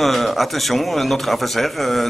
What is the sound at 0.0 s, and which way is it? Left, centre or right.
Speech, centre.